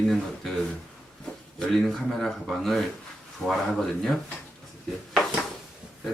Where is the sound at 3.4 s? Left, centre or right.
Centre.